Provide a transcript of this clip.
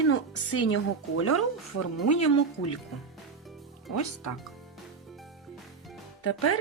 Синього кольору формуємо кульку. Ось так. Тепер